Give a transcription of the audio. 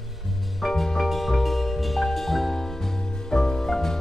(no speech)